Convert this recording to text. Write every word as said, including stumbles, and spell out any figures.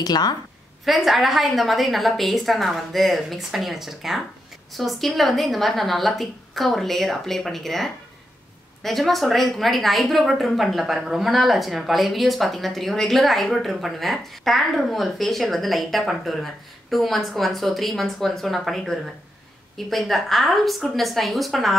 Friends, அழகாக இந்த மாதிரி நல்லா பேஸ்ட்டாக நான் வந்து மிக்ஸ் பண்ணி வச்சுருக்கேன். ஸோ ஸ்கின்ல வந்து இந்த மாதிரி நான் நல்லா திக்காக ஒரு லேயர் அப்ளை பண்ணிக்கிறேன். நிஜமாக சொல்கிறேன், இதுக்கு முன்னாடி நான் ஐப்ரோ கூட ட்ரிம் பண்ணல பாருங்க, ரொம்ப நாள் ஆச்சு. நான் பழைய வீடியோஸ் பார்த்தீங்கன்னா தெரியும், ரெகுலராக ஐப்ரோ ட்ரிம் பண்ணுவேன். Tan removal facial வந்து லைட்டாக பண்ணிட்டு வருவேன். டூ மந்த்ஸ்க்கு ஒன்ஸோ த்ரீ மந்த்ஸ்க்கு ஒன்ஸோ நான் பண்ணிட்டு வருவேன். இப்போ இந்த ஆல்ப்ஸ் குட்னஸ் நான் யூஸ் பண்ண.